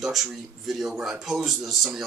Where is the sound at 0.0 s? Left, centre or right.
Centre.